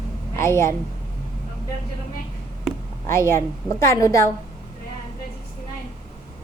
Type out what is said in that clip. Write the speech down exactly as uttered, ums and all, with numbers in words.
Ayan. Order Jerome. Ayan. Magkano daw? three hundred sixty-nine.